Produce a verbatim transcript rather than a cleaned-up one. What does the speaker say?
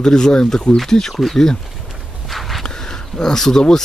Отрезаем такую птичку и с удовольствием.